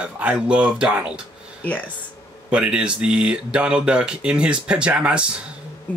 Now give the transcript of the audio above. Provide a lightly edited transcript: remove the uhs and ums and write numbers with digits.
I love Donald. Yes. But it is the Donald Duck in his pajamas.